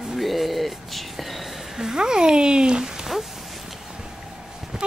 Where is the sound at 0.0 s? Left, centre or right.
Centre.